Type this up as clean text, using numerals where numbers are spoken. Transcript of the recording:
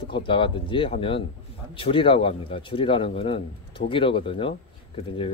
컵 나가든지 하면 줄이라고 합니다. 줄이라는 거는 독일어거든요. 그래서 이제.